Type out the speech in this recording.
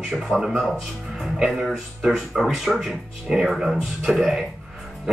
Fundamentals. And there's a resurgence in airguns today.